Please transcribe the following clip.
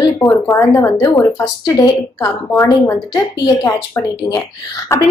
இப்போ ஒரு குழந்தை வந்து ஒரு first day morning வந்துட்டு பீயை கேட்ச் பண்ணிட்டீங்க. அப்படின்னு.